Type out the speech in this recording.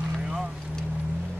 They are.